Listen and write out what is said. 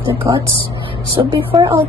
The Goths. So before all